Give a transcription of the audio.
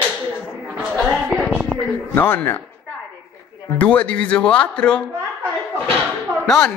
Nonna, 2 diviso 4? Nonna!